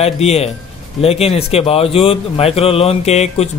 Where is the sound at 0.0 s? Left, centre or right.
Left.